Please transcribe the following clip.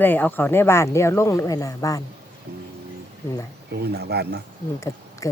ได้เอาเข้าในบ้านเด้เอาลงไว้หน้าบ้าน อืม นั่นล่ะ ลงไว้หน้าบ้านเนาะ ก็